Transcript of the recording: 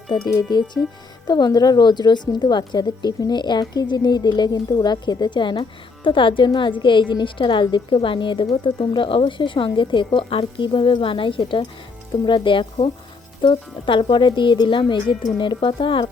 দিয়ে দিয়েছি। তো বন্ধুরা, রোজ রোজ কিন্তু বাচ্চাদের টিফিনে একই জিনিস দিলে কিন্তু ওরা খেতে চায় না। তো তার জন্য আজকে এই জিনিসটা রাজদীপকে বানিয়ে দেবো। তো তোমরা অবশ্যই সঙ্গে থেকো, আর কিভাবে বানাই সেটা তোমরা দেখো। তো তারপরে দিয়ে দিলাম এই যে ধনের পাতা আর।